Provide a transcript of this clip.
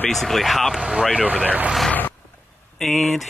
Basically hop right over there. And